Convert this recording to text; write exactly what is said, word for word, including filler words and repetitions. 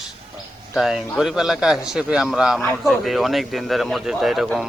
তাই গরিব এলাকা হিসেবে আমরা মসজিদে অনেক দিন ধরে মসজিদটা এরকম।